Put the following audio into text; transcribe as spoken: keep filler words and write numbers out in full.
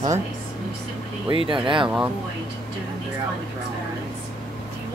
Huh? What are you doing now, Mom? Avoid doing these kind of experiments.